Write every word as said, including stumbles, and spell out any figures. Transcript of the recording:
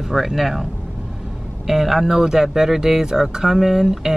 Right now. And I know that better days are coming. And